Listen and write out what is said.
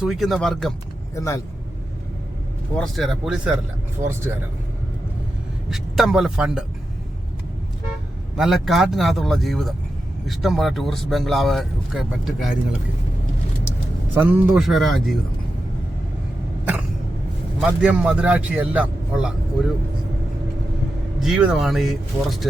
സൂഹിക്കുന്ന വർഗം എന്നാൽ ഫോറസ്റ്റുകാരാണ്, പോലീസുകാരല്ല, ഫോറസ്റ്റുകാരാണ്. ഇഷ്ടം പോലെ ഫണ്ട്, നല്ല കാട്ടിനകത്തുള്ള ജീവിതം, ഇഷ്ടം പോലെ ടൂറിസ്റ്റ് ബംഗ്ലാവ് ഒക്കെ മറ്റു കാര്യങ്ങളൊക്കെ, സന്തോഷകരമായ ജീവിതം, മദ്യം മധുരാക്ഷി എല്ലാം ഉള്ള ഒരു ജീവിതമാണ് ഈ ഫോറസ്റ്റ്.